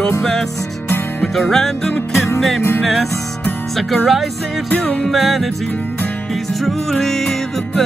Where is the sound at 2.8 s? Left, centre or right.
Centre.